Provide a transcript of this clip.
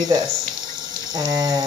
This. And